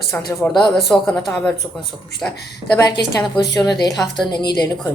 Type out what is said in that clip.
Santrafor'da ve sol kanata Havertz'u sokmuşlar. Tabi herkes kendi pozisyonu değil, haftanın en iyilerini koymuş.